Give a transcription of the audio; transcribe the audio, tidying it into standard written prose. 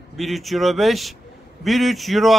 1.3 Euro 5, 1.3 Euro.